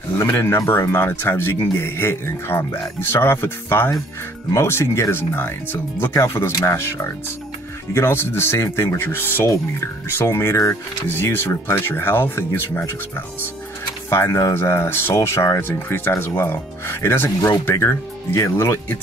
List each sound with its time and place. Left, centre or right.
0.2 s speech: left
14.1 s speech: left